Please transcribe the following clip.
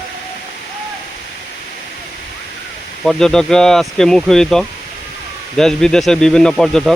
পর্যটকরা আজকে মুখরিত, দেশ বিদেশের বিভিন্ন পর্যটক।